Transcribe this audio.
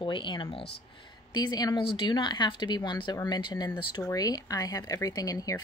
Toy animals. These animals do not have to be ones that were mentioned in the story. I have everything in here.